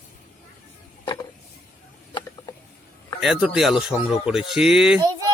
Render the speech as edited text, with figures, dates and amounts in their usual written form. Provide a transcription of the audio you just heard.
এতটি আলু সংগ্রহ করেছি।